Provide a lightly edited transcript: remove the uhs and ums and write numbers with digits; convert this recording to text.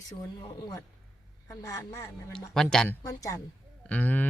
0 งวดผ่านๆมาแม่นบ่ วันจันทร์ วันจันทร์ อื